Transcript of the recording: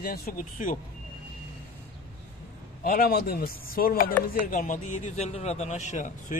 Su kutusu yok. Aramadığımız, sormadığımız yer kalmadı. 750 liradan aşağı.